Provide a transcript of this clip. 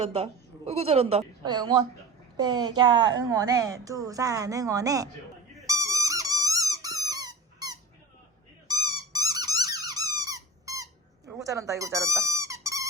잘한다. 어이구 잘한다. 빨리 응원. 백야 응원해. 두산 응원해. 이거 잘한다. 이거 잘한다.